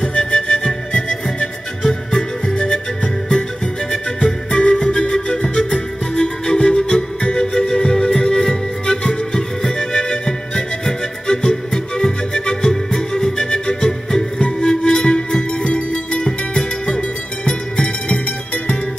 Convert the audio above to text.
(no speech)